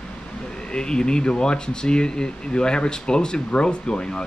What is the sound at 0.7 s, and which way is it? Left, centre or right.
Speech, left.